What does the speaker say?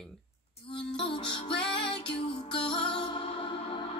Where you go.